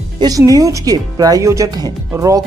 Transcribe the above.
इस न्यूज के प्रायोजक हैं रॉक।